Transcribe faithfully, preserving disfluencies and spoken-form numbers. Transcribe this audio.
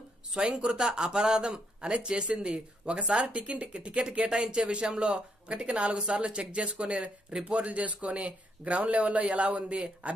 స్వయంకృత అపరాధం అనేది చేసింది. ఒకసారి టికెట్ టికెట్ కేటాయించే విషయంలో ఒకటికి నాలుగు సార్లు చెక్ చేసుకొని, రిపోర్ట్లు చేసుకొని, గ్రౌండ్ లెవెల్లో ఎలా ఉంది.